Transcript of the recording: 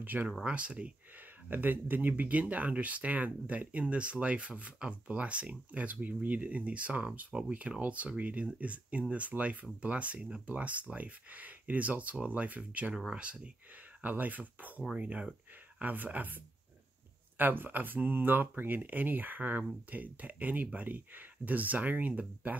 Generosity, then you begin to understand that in this life of blessing, as we read in these Psalms, what we can also read is in this life of blessing, a blessed life, it is also a life of generosity, a life of pouring out, of not bringing any harm to anybody, desiring the best.